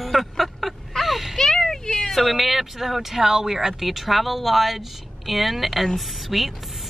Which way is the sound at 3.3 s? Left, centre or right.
Centre.